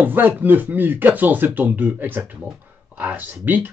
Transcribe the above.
29 472 exactement. Ah, c'est big.